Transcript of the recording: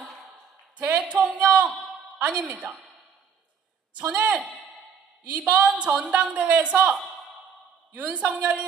대통령 아닙니다. 저는 이번 전당대회에서 윤석열.